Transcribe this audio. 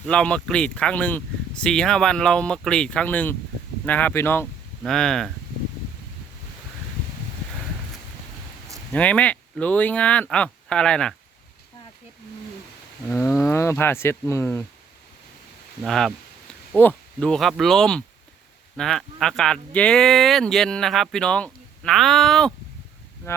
เรามากรีดครั้งหนึ่ง4-5 วันเรามากรีดครั้งหนึ่งนะครับ พี่น้องนะ ยังไงแม่ลุยงานเอ้าถ้าอะไรนะ ผ้าเช็ดมือ เออผ้าเช็ดมือ นะครับ โอ้ดูครับลม นะฮะอากาศเย็นเย็นนะครับ พี่น้องหนาว นะ